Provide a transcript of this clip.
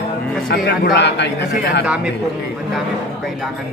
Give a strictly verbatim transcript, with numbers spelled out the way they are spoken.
After Kasi ang dami, Boracay na kasi ang dami pong ang dami pong kailangan.